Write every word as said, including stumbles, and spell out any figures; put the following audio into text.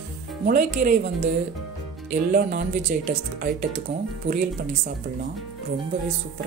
முளைக்கீரை வந்து எல்லா நான்வெஜ் ஐட்டஸ் ஐட்டத்துக்கும் பொரியல் பண்ணி சாப்பிட்லாம். ரொம்பவே சூப்பராக.